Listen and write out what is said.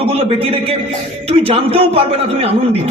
গুলো ব্যতি রেখে তুমি জানতেও পারবে না তুমি আনন্দিত।